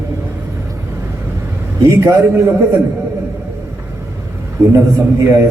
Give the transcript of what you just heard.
ഈ കാര്യങ്ങളിലൊക്കെ തന്നെ ഉന്നത സമിതിയായ.